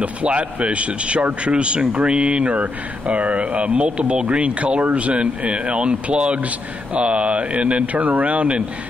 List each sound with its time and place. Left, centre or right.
0.0 s speech: right